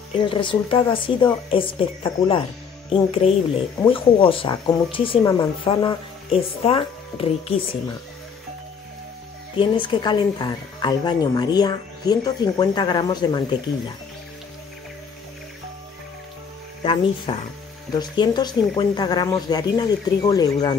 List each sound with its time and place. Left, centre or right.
0.2 s speech: centre
9.6 s speech: centre
16.8 s speech: centre